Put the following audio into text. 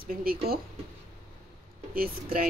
भिंडी को इस ग्राइंड।